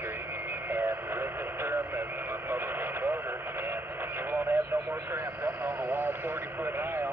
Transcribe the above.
And register them as a Republican voter, and you won't have no more crap up on the wall 40 foot high.